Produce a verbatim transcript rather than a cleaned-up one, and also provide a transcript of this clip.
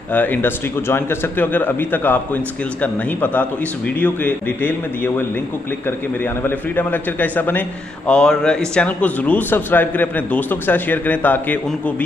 Industry को join कर सकते हो। अगर अभी तक आपको इन स्किल्स का नहीं पता तो इस वीडियो के डिटेल में दिए हुए लिंक को क्लिक करके मेरे आने वाले free demo lecture का हिस्सा बने और इस चैनल को ज़रूर सब्सक्राइब करें, अपने दोस्तों के साथ शेयर करें ताकि उनको भी।